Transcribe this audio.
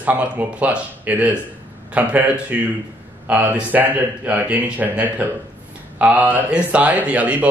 How much more plush it is compared to the standard gaming chair neck pillow. Inside the Alibo